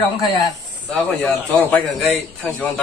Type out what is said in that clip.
Wngkha yar. Da ko yar, chor pai kha gai thang siwan.